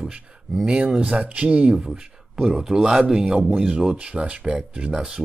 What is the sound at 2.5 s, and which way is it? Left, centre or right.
Speech, centre.